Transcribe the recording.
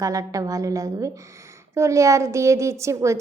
কালারটা ভালো লাগবে। তো লেয়ার দিয়ে দিচ্ছি।